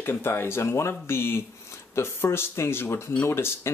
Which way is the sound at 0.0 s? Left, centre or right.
Left.